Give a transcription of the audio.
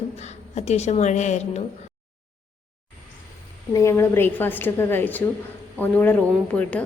അത്യാവശ്യം മഴയായിരുന്നു. പിന്നെ ഞങ്ങൾ ബ്രേക്ക്ഫാസ്റ്റൊക്കെ കഴിച്ചു. ഒന്നുകൂടെ റൂമിൽ പോയിട്ട്.